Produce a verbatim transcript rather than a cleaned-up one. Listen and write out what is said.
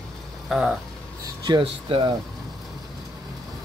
Uh, it's just, uh,